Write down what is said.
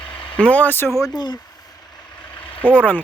Ну а сьогодні оранка.